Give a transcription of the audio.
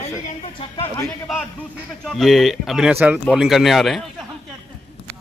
ये अभिनय sir bowling करने आ रहे हैं।